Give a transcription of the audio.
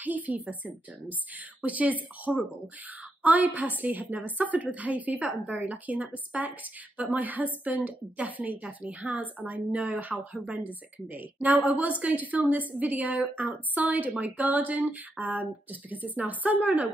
Hayfever symptoms, which is horrible. I personally have never suffered with hay fever. I'm very lucky in that respect, but my husband definitely, definitely has, and I know how horrendous it can be. Now, I was going to film this video outside in my garden, just because it's now summer and I